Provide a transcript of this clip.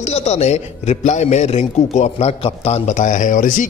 कोलकाता ने रिप्लाई में रिंकू को अपना कप्तान बताया है और इसी